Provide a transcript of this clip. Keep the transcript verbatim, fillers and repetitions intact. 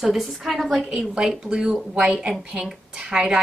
So this is kind of like a light blue, white, and pink tie-dye.